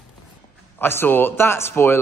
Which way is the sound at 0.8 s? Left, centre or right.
Centre.